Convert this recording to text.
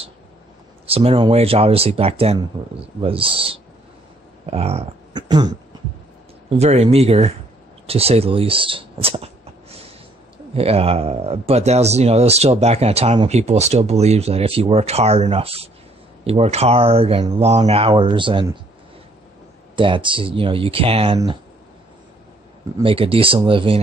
So minimum wage, obviously, back then was very meager, to say the least. But that was, you know, that was still back in a time when people still believed that if you worked hard enough, you worked hard and long hours, and that, you know, you can make a decent living.